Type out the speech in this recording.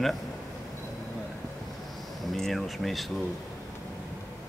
Promijenjen u smislu.